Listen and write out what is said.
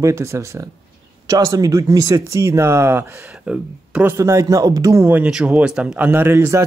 Це все. Часом йдуть місяці на просто навіть на обдумування чогось там, а на реалізацію.